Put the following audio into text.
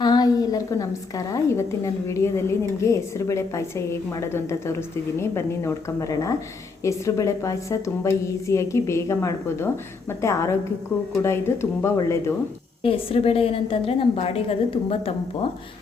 Hi, ಎಲ್ಲರಿಗೂ ನಮಸ್ಕಾರ. ಇವತ್ತಿನ ನನ್ನ ವಿಡಿಯೋದಲ್ಲಿ ನಿಮಗೆ ಹೆಸರುಬೇಳೆ ಪಾಯಸ ಹೇಗೆ ಮಾಡೋದು ಅಂತ ತೋರಿಸ್ತಿದ್ದೀನಿ. ಬನ್ನಿ ನೋಡ್ಕೊಂಬರೋಣ. ಹೆಸರುಬೇಳೆ ಪಾಯಸ ತುಂಬ ಈಸಿಯಾಗಿ ಬೇಗ ಮಾಡ್ಬೋದು ಮತ್ತು ಆರೋಗ್ಯಕ್ಕೂ ಕೂಡ ಇದು ತುಂಬ ಒಳ್ಳೆಯದು. ಹೆಸರುಬೇಳೆ ಏನಂತಂದರೆ ನಮ್ಮ ಬಾಡಿಗೆ ಅದು ತುಂಬ ತಂಪು.